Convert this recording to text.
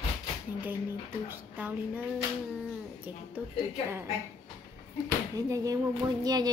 Nkees nws tu tsis tau li na, ces kuv tuaj tu tas. Nyob yeej muaj muaj nyiaj, nyob.